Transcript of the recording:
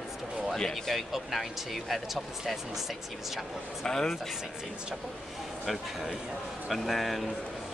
Hall, and then you're going up now into the top of the stairs into St Stephen's Chapel. So that's St Stephen's Chapel. Okay. And then.